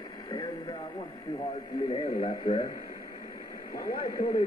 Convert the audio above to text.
And it wasn't too hard for me to handle that prayer. My wife told me